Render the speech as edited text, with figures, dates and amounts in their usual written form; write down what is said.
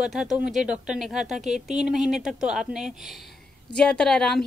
था तो मुझे डॉक्टर ने कहा था कि 3 महीने तक तो आपने ज़्यादातर आराम।